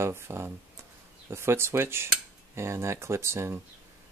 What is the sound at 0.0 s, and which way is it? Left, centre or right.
Speech, right.